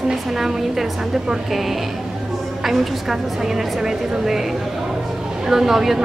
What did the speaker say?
Una escena muy interesante porque hay muchos casos ahí en el CBTis donde los novios